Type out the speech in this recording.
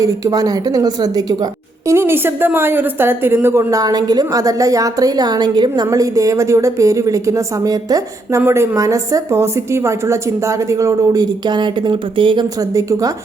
ഇരിക്കുവാനായിട്ട് നിങ്ങൾ ശ്രദ്ധിക്കുക. ഇനി നിശബ്ദമായ ഒരു സ്ഥലത്തിരുന്നു കൊണ്ടാണെങ്കിലും അതല്ല യാത്രയിലാണെങ്കിലും നമ്മൾ ഈ ദേവതയുടെ പേര് വിളിക്കുന്ന സമയത്ത് നമ്മുടെ മനസ്സ് പോസിറ്റീവായിട്ടുള്ള ചിന്താഗതികളോടുകൂടി ഇരിക്കാനായിട്ട് നിങ്ങൾ പ്രത്യേകം ശ്രദ്ധിക്കുക.